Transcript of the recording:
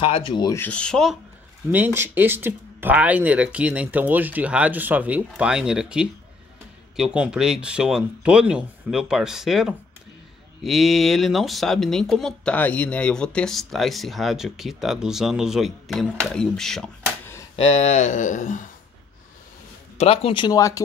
Rádio hoje, somente este Pioneer aqui, né? Então hoje de rádio só veio o Pioneer aqui, que eu comprei do seu Antônio, meu parceiro, e ele não sabe nem como tá aí, né? Eu vou testar esse rádio aqui, tá? Dos anos 80 aí o bichão. Para continuar aqui.